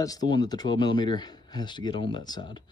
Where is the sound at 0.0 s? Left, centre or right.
Centre.